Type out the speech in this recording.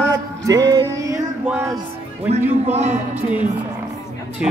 What day it was when you walked in.